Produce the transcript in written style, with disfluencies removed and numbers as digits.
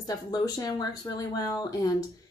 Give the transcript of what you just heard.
Stuff lotion works really well, and